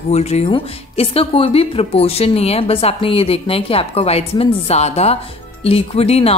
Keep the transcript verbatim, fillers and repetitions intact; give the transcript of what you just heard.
घोल रही हूँ। इसका कोई भी प्रोपोर्शन नहीं है, बस आपने ये देखना है कि आपका वाइट सीमेंट ज़्यादा लिक्विड ही ना।